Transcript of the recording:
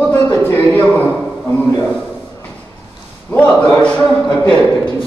Вот это теорема о нулях. Ну а дальше, опять-таки,